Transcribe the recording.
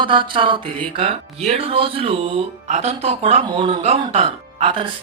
ఓదార్చాలో తెలియక 7 రోజులు అతనితో కూడా మౌనంగా ఉంటారు. అతని